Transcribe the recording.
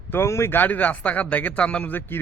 তো মুই গাড়ির রাস্তাঘাট দেখে চান্দানু যে কি।